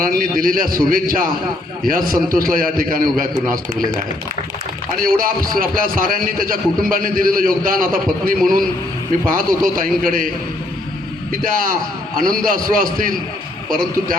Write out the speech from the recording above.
दिलेल्या शुभेच्छा ह्या संतोषला या ठिकाणी उभ्या करून आज ठेवलेल्या आहेत. आणि एवढं आपल्या साऱ्यांनी, त्याच्या कुटुंबांनी दिलेलं योगदान, आता पत्नी म्हणून मी पाहत होतो ताईंकडे की त्या आनंद अश्रू असतील, परंतु त्या.